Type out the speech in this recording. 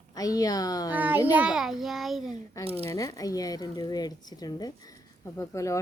5000 രൂപ. 5000. അങ്ങനെ 5000 രൂപ അടിച്ചിട്ടുണ്ട്. അപ്പോൾ ഇപ്പോൾ.